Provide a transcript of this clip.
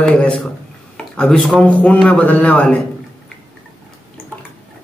इसको। अब इसको हम खून में बदलने वाले हैं।